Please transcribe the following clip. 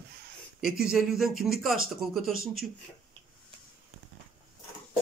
250дөн кимдики ашты, кол көтөрсүнчү.